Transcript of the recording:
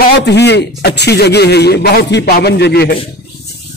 बहुत ही अच्छी जगह है ये, बहुत ही पावन जगह है।